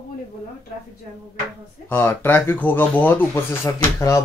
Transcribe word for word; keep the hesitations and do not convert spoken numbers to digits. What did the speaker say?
ने बोला traffic jam हो गया यहाँ से। हाँ, ट्रैफिक होगा बहुत, ऊपर से सड़कें खराब।